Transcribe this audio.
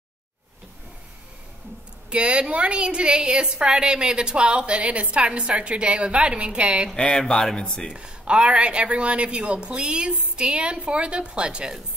Good morning. Today is Friday, May the 12th, and it is time to start your day with Vitamin K and Vitamin C. All right, everyone, if you will please stand for the pledges.